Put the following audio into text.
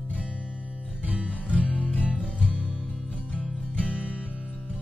(no speech)